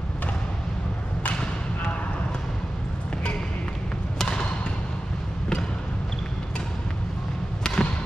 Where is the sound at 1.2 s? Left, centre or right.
Left.